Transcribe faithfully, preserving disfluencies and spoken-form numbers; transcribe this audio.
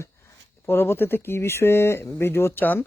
পরবর্তীতে কি বিষয়ে ভিডিও চান।